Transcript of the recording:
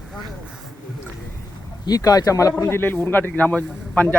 ഈ കാഴ്ച മലപ്പുറം ജില്ലയിൽ ഊർങ്ങാട്ടിരി ഗ്രാമപഞ്ചായത്ത്.